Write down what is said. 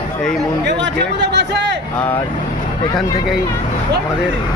এই মন্দিরের গেট, আর এখান থেকেই আমাদের।